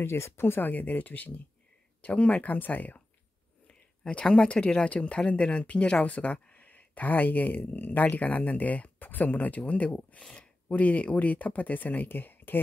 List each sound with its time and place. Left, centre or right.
0.0 s speech: left
3.6 s speech: left